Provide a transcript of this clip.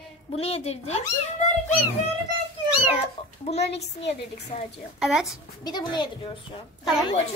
Bunu yedirdik. Bunların ikisini yedirdik sadece. Evet. Bir de bunu yediriyoruz şu an. Tamam.